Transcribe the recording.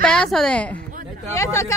Pedazo de...